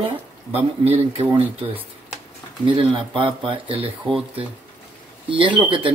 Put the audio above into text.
Vamos, miren qué bonito esto. Miren la papa, el ejote. Y es lo que tenemos.